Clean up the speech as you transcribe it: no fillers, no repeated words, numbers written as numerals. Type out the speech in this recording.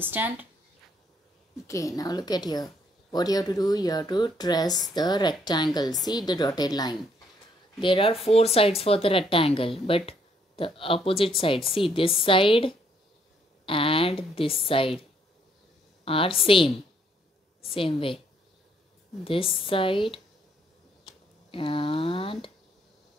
Understand? Okay, now look at here. What you have to do, you have to trace the rectangle. See the dotted line. There are four sides for the rectangle, but the opposite side, see this side and this side are same. Same way. This side and